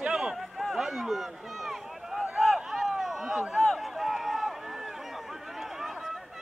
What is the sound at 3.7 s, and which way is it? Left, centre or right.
Run, centre.